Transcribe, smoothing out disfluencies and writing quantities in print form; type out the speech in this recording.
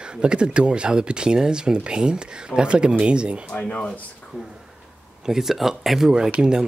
Look at the doors, how the patina is from the paint. That's like amazing. I know, it's cool. Like it's everywhere, like even down.